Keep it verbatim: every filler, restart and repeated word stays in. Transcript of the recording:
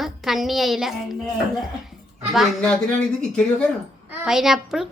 കണ്ണിയയില. എല്ലാത്തിനാണ് ഇത്? കിച്ചടി വെക്കാനാണ്. പൈനാപ്പിൾ.